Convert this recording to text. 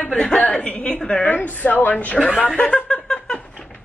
But it does. Me either. I'm so unsure about this.